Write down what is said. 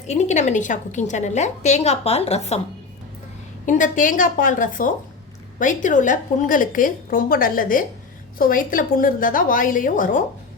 இன்றைக்கி நம்ம நிஷா குக்கிங் சேனலில் தேங்காய் பால் ரசம். இந்த தேங்காய் பால் ரசம் வயிற்றில் உள்ள புண்களுக்கு ரொம்ப நல்லது. ஸோ வயிற்றில் புண்ணு இருந்தால் தான் வாயிலையும் வரும்.